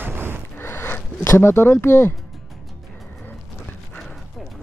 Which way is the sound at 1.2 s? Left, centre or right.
Left.